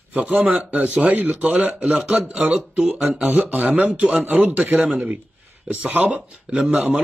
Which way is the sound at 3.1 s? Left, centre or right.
Right.